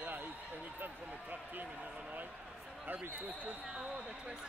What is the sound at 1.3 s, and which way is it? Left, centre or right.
Speech, right.